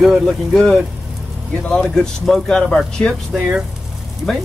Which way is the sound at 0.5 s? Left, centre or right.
Centre.